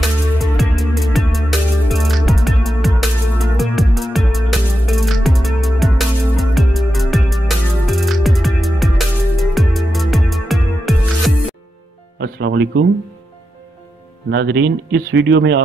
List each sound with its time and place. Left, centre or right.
0.0 s music: centre
12.2 s music: right
14.3 s speech: right